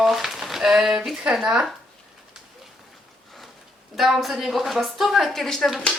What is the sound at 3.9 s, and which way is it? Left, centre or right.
A woman's voice, centre.